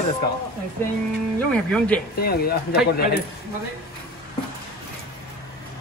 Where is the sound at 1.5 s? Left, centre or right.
Centre.